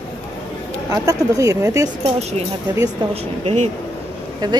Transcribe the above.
أعتقد غير هذه 26، هكا هذه 26. باهي. هذا.